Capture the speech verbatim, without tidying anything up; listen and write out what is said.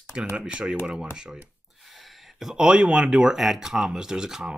It's gonna let me show you what I want to show you. If all you want to do are add commas, there's a comma.